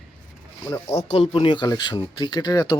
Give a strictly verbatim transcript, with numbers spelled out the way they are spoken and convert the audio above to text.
মানে অকল্পনীয় কালেকশন ক্রিকেটের এত।